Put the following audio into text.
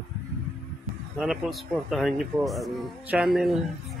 Sana po suportahan niyo po ang channel.